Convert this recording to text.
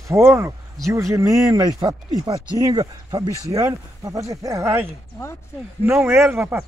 Forno de Usimina, Ipatinga, Fabriciano, para fazer ferragem. Não era para